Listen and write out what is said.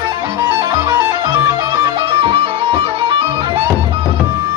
(no speech)